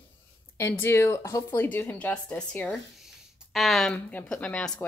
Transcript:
And hopefully do him justice here. I'm gonna put my mask away.